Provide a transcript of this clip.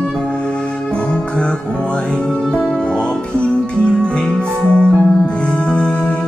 我却为何偏偏喜欢你？